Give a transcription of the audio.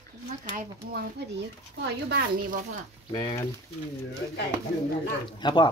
มาขายบักม่วงพอดี พ่ออยู่บ้านนี่บ่พ่อ แม่น ครับพ่อ